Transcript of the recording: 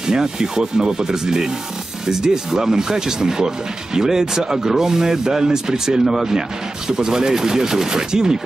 Огня пехотного подразделения. Здесь главным качеством Корда является огромная дальность прицельного огня, что позволяет удерживать противника.